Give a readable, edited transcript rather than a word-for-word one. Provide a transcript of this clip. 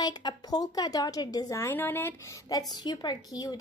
Like a polka dotted design on it. That's super cute.